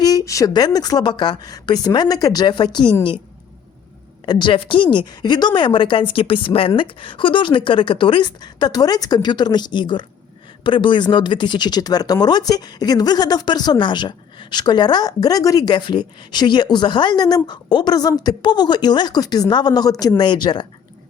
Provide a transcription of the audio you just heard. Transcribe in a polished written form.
Щоденник слабака письменника Джефа Кінні. Джеф Кінні – відомий американський письменник, художник-карикатурист та творець комп'ютерних ігор. Приблизно у 2004 році він вигадав персонажа – школяра Грегорі Гефлі, що є узагальненим образом типового і легко впізнаваного тінейджера.